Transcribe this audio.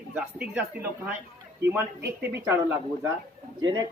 जास्तीत जास्ती लोक हाय किमान एक ते बी चाडो लागू जा, जेणे.